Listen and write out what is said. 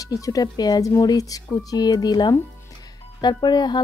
কিছুটা পেঁয়াজ মরিচ কুচিয়ে দিলাম। তারপরে।